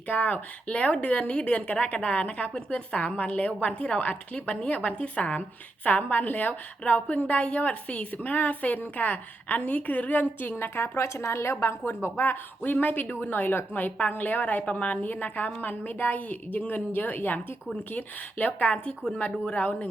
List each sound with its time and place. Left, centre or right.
0.1 s a woman's voice: left
10.6 s speech: left
12.1 s a woman's voice: left